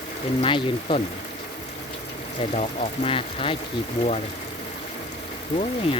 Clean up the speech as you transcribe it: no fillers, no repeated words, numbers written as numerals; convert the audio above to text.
เป็นไม้ยืนต้น แต่ดอกออกมาคล้ายกลีบบัวเลย สวยง